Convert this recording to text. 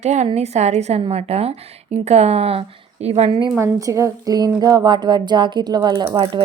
అన్ని శారీస్ అనమాట. ఇంకా ఇవన్నీ మంచిగా క్లీన్గా వాటి వాటి జాకెట్లో వాటి.